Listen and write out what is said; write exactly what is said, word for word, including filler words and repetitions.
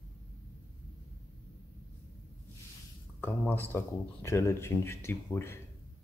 Cam asta cu cele cinci tipuri.